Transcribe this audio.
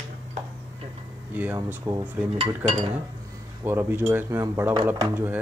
ये हम इसको फ्रेम में फिट कर रहे हैं। और अभी जो है इसमें हम बड़ा वाला पिन जो है।